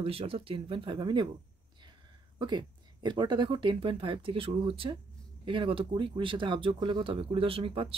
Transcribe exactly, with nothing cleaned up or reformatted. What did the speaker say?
বেশি, অর্থাৎ ten point five আমি নেব। ওকে, এরপরটা দেখো ten point five থেকে শুরু হচ্ছে, এখানে কত কুড়ি, কুড়ির সাথে হাফ যোগ করলে কত হবে কুড়ি দশমিক পাঁচ।